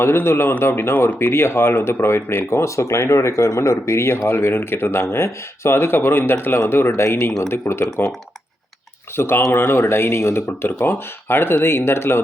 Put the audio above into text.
அதுலேருந்து உள்ள வந்தோம் அப்படின்னா ஒரு பெரிய ஹால் வந்து ப்ரொவைட் பண்ணியிருக்கோம். ஸோ கிளைண்டோட ரெக்குயர்மெண்ட் ஒரு பெரிய ஹால் வேணும்னு கேட்டிருந்தாங்க. ஸோ அதுக்கப்புறம் இந்த இடத்துல வந்து ஒரு டைனிங் வந்து கொடுத்துருக்கோம். ஸோ காமனான ஒரு டைனிங் வந்து கொடுத்துருக்கோம். அடுத்தது இந்த இடத்துல.